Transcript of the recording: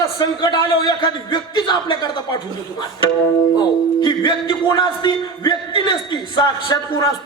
संकट आल्यावर एखादी व्यक्तीच आपल्याकरता पाठवून देतो. हो, ही व्यक्ती कोण असती? व्यक्ती नसती, साक्षात कोण असतो?